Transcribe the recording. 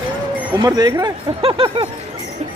उमर देख रहा है।